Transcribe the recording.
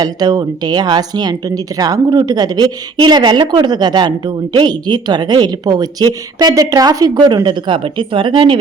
వెళ్తూ ఉంటే హాసిని అంటుంది, ఇది రాంగ్ రూట్ కదవే, ఇలా వెళ్ళకూడదు కదా అంటూ ఉంటే, ఇది త్వరగా వెళ్ళిపోవచ్చు, పెద్ద ట్రాఫిక్ కూడా ఉండదు కాబట్టి త్వరగానే.